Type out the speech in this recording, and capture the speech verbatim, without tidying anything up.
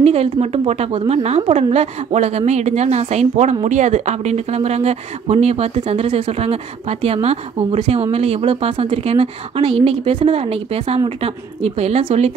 பொன்னி கையெழுத்து மட்டும் போட்டால் போதுமா, நான் போடணும்ல, உலகமே இடிஞ்சாலும் நான் சைன் போட முடியாது அப்படின்னு கிளம்புறாங்க. பொன்னியை பார்த்து சந்திரசேகர் சொல்கிறாங்க, பாத்தியாம்மா உன் புருஷன் உன் மேலே எவ்வளோ பாசம் வச்சிருக்கேன்னு, ஆனால் இன்னைக்கு பேசுனதை அன்னைக்கு பேசாமல் விட்டுட்டான், இப்போ எல்லாம் சொல்லி.